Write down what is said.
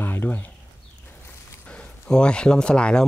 ลายด้วย โอ้ยล่มสลายแล้ว